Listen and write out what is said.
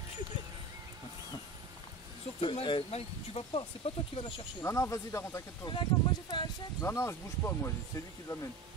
Surtout, Mike, tu vas pas, c'est pas toi qui vas la chercher. Non, non, vas-y, Daron, t'inquiète pas. Là, comme moi j'ai fait la hachette. Non, non, je bouge pas, moi, c'est lui qui l'amène.